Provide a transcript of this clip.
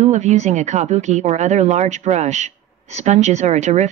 Lieu of using a kabuki or other large brush, sponges are a terrific